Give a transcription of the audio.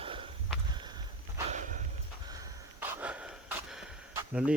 แล้วนี่